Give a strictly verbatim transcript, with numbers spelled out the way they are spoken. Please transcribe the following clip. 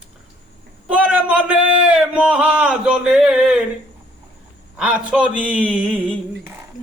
পরে মনে মহাজনের আছরি।